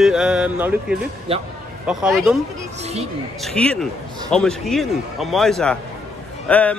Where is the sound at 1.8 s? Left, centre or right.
Centre.